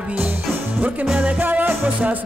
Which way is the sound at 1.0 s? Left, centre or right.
Right.